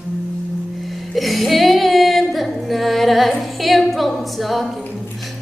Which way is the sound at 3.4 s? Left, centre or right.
Centre.